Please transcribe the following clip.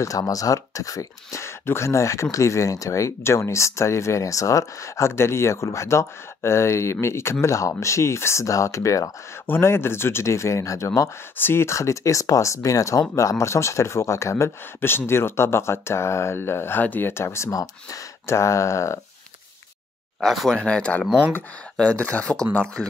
تاع مزهر تكفي. دوك هنايا حكمت les verrines تاعي، جاوني 6 les verrines صغار هكذا ليا كل وحده يكملها ماشي يفسدها كبيرة. وهنايا درت زوج les verrines هذوما، سيت خليت espace بيناتهم، ما عمرتهمش حتى الفوقه كامل باش نديرو الطبقة تاع هادية تاع اسمها تاع عفوا هنايا تاع ال mangue. درتها فوق النار.